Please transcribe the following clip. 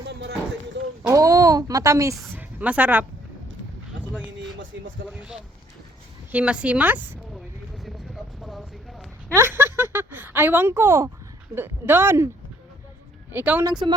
Ma'am, marami sa inyo doon. Oo, matamis. Masarap. Kaso lang, hinihimas-himas ka lang yun, ma'am. Himas-himas? Oo, hinihimas-himas ka tapos malalasing ka na. Aywan ko. Don. Ikaw nang.